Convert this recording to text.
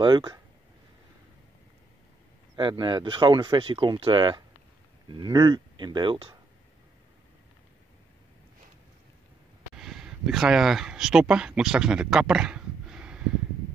Leuk. En de schone versie komt nu in beeld. Ik ga stoppen. Ik moet straks naar de kapper.